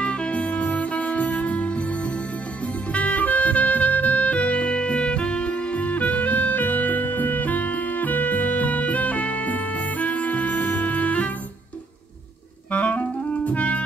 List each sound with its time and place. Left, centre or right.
0.0 s music: centre
2.9 s music: left
12.7 s clarinet: left